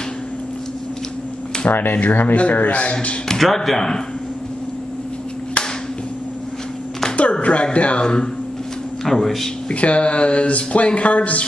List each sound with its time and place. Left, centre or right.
1.7 s speech: left
2.3 s speech: left
2.7 s speech: left
3.3 s speech: centre
7.4 s speech: left
9.0 s speech: centre
9.7 s speech: left